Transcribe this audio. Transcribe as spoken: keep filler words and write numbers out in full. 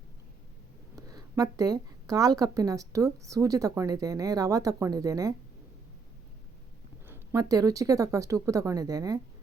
ಮತ್ತು ಕಾಲು ಕಪ್ಪಿನಷ್ಟು ಸೂಜಿ ತಗೊಂಡಿದ್ದೇನೆ, ರವೆ ತಗೊಂಡಿದ್ದೇನೆ, ಮತ್ತು ರುಚಿಗೆ ತಕ್ಕಷ್ಟು ಉಪ್ಪು ತಗೊಂಡಿದ್ದೇನೆ.